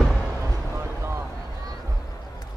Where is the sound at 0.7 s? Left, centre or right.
Right.